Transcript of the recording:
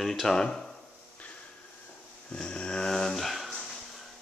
Anytime. And